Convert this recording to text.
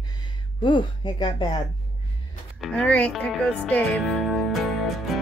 Ooh, it got bad. All right, there goes Dave.